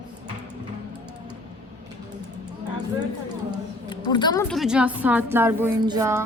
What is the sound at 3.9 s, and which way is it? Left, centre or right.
A woman's voice, centre.